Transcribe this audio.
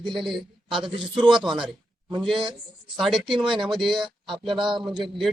दिलेले, आता त्याची सुरुवात होणार आहे. म्हणजे 3.5 महिन्यामध्ये आपल्याला म्हणजे.